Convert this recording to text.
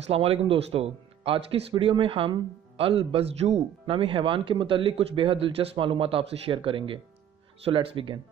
अस्सलाम वालेकुम दोस्तों, आज की इस वीडियो में हम अल बज़जू नामी हैवान के मुतल्लिक कुछ बेहद दिलचस्प मालूमात आपसे शेयर करेंगे। So let's begin.